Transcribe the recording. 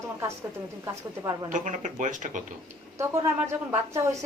তোমার কাজ করতে হবে, তুমি কাজ করতে পারবে না। তখন আপনার বয়সটা কত? তখন আমার যখন বাচ্চা হয়েছে।